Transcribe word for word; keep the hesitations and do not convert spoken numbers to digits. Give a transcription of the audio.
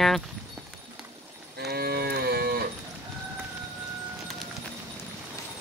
Nha.